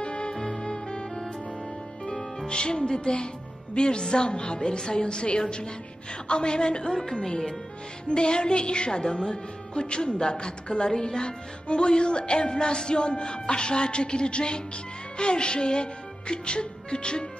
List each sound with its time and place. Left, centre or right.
0.0 s music: left
2.4 s music: left
6.9 s a woman's voice: centre
8.1 s music: left